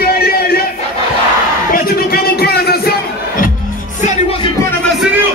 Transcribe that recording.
Bakituka mukola za samu. Sali wazipana za siriyo.